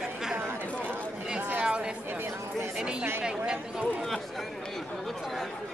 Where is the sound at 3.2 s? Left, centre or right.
Centre.